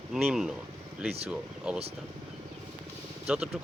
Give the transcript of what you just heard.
নিম্ন লিচু অবস্থা। যতটুকু।